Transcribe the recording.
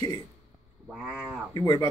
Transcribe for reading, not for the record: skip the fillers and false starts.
Kid. Wow. You worried about